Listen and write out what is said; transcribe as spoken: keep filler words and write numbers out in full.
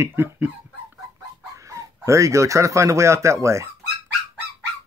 There you go. Try to find a way out that way.